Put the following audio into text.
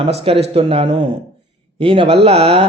నమస్కరిస్తున్నాను. ఈయన వల్ల.